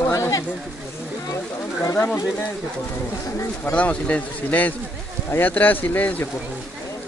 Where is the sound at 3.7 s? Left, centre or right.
Centre.